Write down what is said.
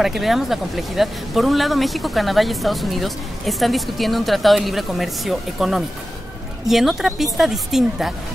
Para que veamos la complejidad, por un lado México, Canadá y Estados Unidos están discutiendo un tratado de libre comercio económico. Y en otra pista distinta,